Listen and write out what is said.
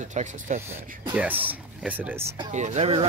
A Texas Tech match. Yes. Yes, it is. He has every right.